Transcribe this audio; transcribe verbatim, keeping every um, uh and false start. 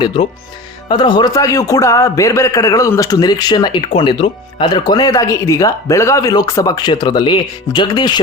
ಇದ್ರು. ಅದರ ಹೊರತಾಗಿಯೂ ಕೂಡ ಬೇರೆ ಬೇರೆ ಕಡೆಗಳಲ್ಲಿ ಒಂದಷ್ಟು ನಿರೀಕ್ಷೆಯನ್ನ ಇಟ್ಕೊಂಡಿದ್ರು. ಅದರ ಕೊನೆಯದಾಗಿ ಇದೀಗ ಬೆಳಗಾವಿ ಲೋಕಸಭಾ ಕ್ಷೇತ್ರದಲ್ಲಿ ಜಗದೀಶ್.